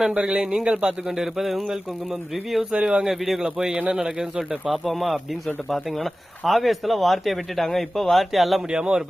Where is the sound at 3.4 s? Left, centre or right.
Centre.